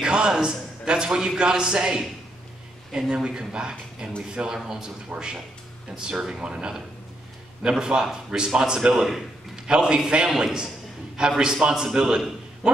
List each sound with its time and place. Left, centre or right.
0.0 s a man's voice: right
4.6 s a man's voice: centre
7.8 s a man's voice: centre